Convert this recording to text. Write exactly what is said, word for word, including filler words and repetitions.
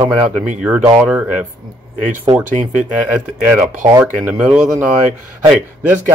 Coming out to meet your daughter at age fourteen at, at, at a park in the middle of the night. Hey, this guy.